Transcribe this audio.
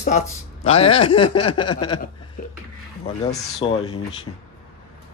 Status. Ah, é? Olha só, gente.